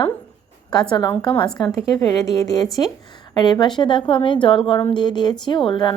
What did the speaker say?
কাঁচা লঙ্কা মাঝখান থেকে ফেড়ে দিয়ে দিয়েছি। আর এপাশে দেখো আমি জল গরম দিয়ে দিয়েছি ওল রান্না।